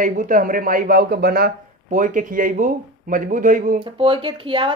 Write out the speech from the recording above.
अइबू तो हमरे माई बाबू के बना पोई के खियबू, मजबूत होइबू। तो पोई के खियावत।